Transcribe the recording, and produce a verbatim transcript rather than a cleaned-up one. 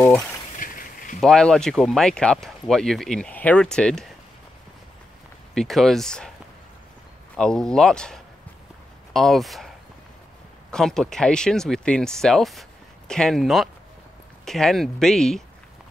Biological makeup, what you've inherited, because a lot of complications within self cannot, can be